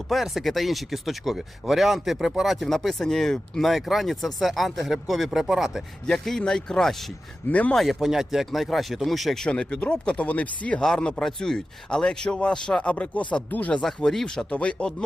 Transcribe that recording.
Персики та інші кісточкові. Варіанти препаратів написані на екрані, це все антигрибкові препарати. Який найкращий? Немає поняття як найкращий, тому що якщо не підробка, то вони всі гарно працюють. Але якщо ваша абрикоса дуже захворівша, то ви одно.